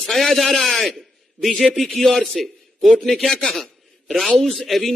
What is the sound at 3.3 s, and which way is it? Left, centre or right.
Speech, left.